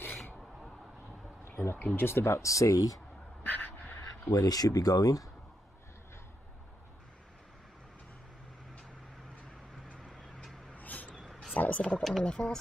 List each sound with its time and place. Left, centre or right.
1.5 s speech: left
3.4 s dog: left
4.3 s speech: left
9.9 s fowl: centre
10.7 s a sound: left
11.8 s speech: centre